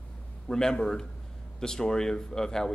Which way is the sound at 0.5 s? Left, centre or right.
Centre.